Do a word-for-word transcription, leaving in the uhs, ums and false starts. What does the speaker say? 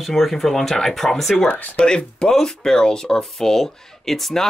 It's been working for a long time. I promise it works. But if both barrels are full, it's not